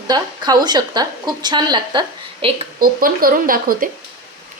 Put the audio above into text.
खाऊ शकता, खूप छान लागतात. एक ओपन करून दाखवते.